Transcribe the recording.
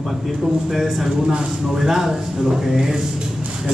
Compartir con ustedes algunas novedades de lo que es el